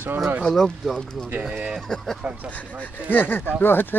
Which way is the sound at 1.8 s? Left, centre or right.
Centre.